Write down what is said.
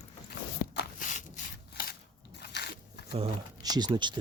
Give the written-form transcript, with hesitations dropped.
Ага, 6 на 4.